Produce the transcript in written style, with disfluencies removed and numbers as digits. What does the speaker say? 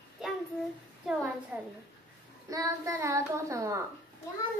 这样子就完成了。那要再来要做什么？然后。